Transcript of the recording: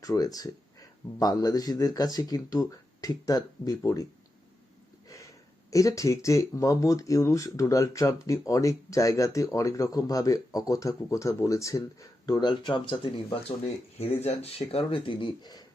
রয়েছে। বাংলাদেশিদের কাছে কিন্তু ঠিক তার বিপরীত। এটা ঠিক যে মোহাম্মদ ইউনূস ডোনাল্ড ট্রাম্প নিয়ে অনেক জায়গাতে অনেক রকমভাবে অকথা কুকথা বলেছেন। ডোনাল্ড ট্রাম্প যাতে নির্বাচনে হেরে যান সে কারণে তিনি